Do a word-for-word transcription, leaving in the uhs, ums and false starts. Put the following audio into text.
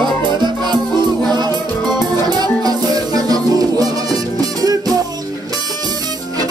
Mwen nan kafou, sa ka pase nan kafou.